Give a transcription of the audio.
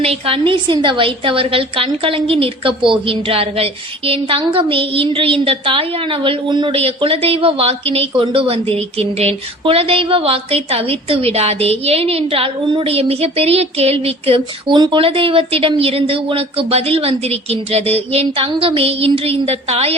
உன்னை கண்ணீர் சிந்த வைத்தவர்கள் கண்கலங்கி நிற்கப் போகின்றார்கள். என் தங்கமே, இன்று இந்த தாயானவள் உன்னுடைய குலதெய்வ வாக்கினை கொண்டு வந்திருக்கின்றேன். குலதெய்வ வாக்கை தவிர்த்து விடாதே. ஏனென்றால் உன்னுடைய மிகப்பெரிய கேள்விக்கு உன் குலதெய்வத்திடம் இருந்து உனக்கு பதில் வந்திருக்கின்றது. என் தங்கமே, இன்று இந்த தாய்.